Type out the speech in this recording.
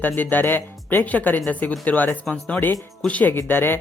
ತಂದಿದ್ದಾರೆ. ಪ್ರೇಕ್ಷಕರಿಂದ ಸಿಗುತ್ತಿರುವ ರೆಸ್ಪಾನ್ಸ್ ನೋಡಿ ಖುಷಿಯಾಗಿದ್ದಾರೆ.